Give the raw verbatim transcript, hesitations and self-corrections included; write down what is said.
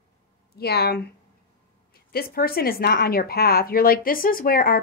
Yeah. This person is not on your path. You're like, this is where our